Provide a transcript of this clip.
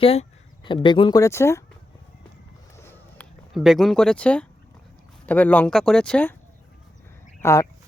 বেগুন করেছে, তবে লঙ্কা করেছে, আর।